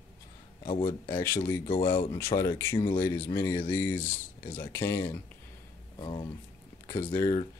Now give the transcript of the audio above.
I would actually go out and try to accumulate as many of these as I can, because they're